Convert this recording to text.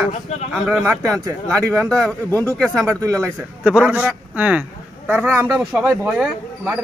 আমরা মারতে আনছে, লাঠি বান্ধা বন্দুকের সাম্বার তুলে লাইছে। হ্যাঁ, তারপরে আমরা সবাই ভয়ে মাঠের।